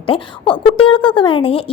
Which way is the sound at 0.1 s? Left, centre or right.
Centre.